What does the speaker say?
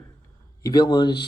이병헌.